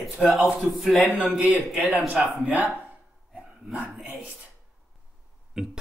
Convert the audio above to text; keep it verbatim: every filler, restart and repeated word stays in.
Jetzt hör auf zu flennen und geh Geld anschaffen, ja? Mann, echt. Ein